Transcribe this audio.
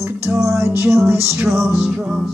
Guitar I gently strum.